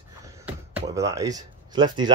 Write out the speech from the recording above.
Whatever that is. He's left his